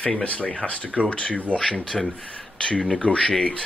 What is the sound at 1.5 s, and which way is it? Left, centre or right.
Speech, left.